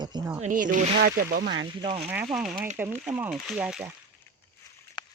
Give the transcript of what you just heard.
จ้ะพี่น้อง มื้อนี้ดูท่าจะบ่หมานพี่น้อง มาพ่องไม้ก็มีแต่หม่องเคลียร์จ้ะ